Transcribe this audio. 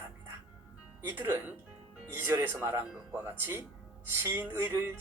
합니다. 이들은 2절에서 말한 것과 같이 신의를